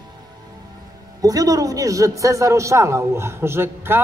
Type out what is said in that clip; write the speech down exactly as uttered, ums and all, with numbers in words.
Mówiono również, że Cezar oszalał, że